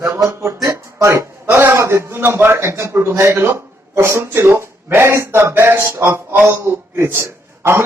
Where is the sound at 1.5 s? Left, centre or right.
Right.